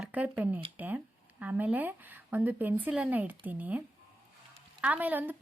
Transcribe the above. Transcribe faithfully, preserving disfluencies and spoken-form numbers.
Marker pen ಇಟ್ಟೆ. ಆಮೇಲೆ ಒಂದು ಪೆನ್ಸಿಲನ್ನು ಇಡ್ತೀನಿ. ಆಮೇಲೆ ಒಂದು.